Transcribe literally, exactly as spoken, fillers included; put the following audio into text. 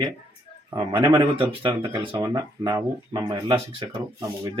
ಆ, ಮನೆ ಮನೆಗೂ ತಲುಪಿಸ್ತಕ್ಕಂಥ ಕೆಲಸವನ್ನು ನಾವು, ನಮ್ಮ ಎಲ್ಲ ಶಿಕ್ಷಕರು, ನಮ್ಮ ವಿದ್ಯಾ.